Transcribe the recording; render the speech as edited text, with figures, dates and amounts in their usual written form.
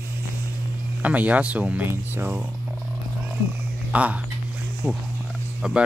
I'm a Yasuo main, so about.